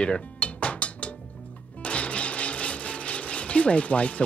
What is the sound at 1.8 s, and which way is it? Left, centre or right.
Speech, left.